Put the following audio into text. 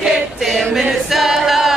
Te Minister.